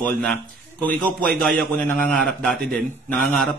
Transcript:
Na kung ikaw po ay gaya ko na nangangarap dati din, nangangarap.